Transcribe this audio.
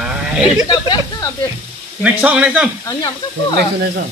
Next song, next song. Next song, next song.